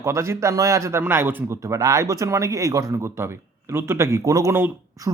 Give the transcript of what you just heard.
কদাচিৎ তার নয় আছে, তার মানে আই বচন করতে হবে। আর আই বচন মানে কি? এই গঠন করতে হবে। তাহলে উত্তরটা কি? কোনো কোনো।